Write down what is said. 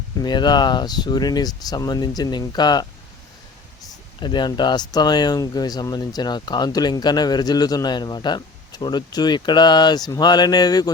మీద సూర్యునికి సంబంధించింది ఇంకా అది అంట అస్తమయంకి సంబంధించిన కాంతులు ఇంకానే విరజిల్లుతున్నాయి అన్నమాట. చూడొచ్చు ఇక్కడ సింహాలు అనేవి.